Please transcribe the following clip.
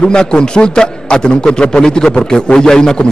Una consulta a tener un control político, porque hoy hay una comisión.